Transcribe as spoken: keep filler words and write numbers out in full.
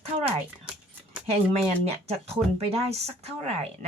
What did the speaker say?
เท่าไหร่ Hanged Man เนี่ยจะทนไปได้สักเท่าไหร่นะ